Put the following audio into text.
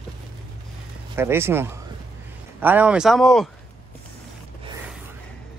Perrísimo. ¡Ánimo, mis amos!